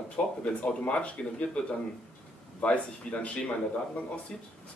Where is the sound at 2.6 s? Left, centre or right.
Left.